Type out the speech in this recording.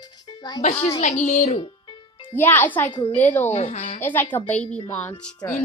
But she's like little. Yeah, it's like little. It's like a baby monster.